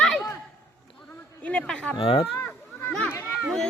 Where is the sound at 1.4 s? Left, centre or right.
Centre.